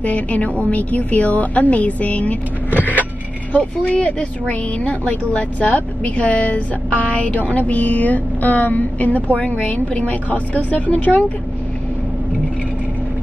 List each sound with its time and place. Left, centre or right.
0.0 s a woman's voice: left
3.5 s speech: left